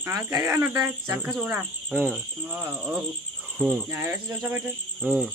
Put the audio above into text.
ആൾക്കാർ കാണട്ടെ, ചക്ക ചൂടാ. ആ. ഓ. ഞായറാഴ്ച ചോദിച്ചാ പറ്റും. ആ.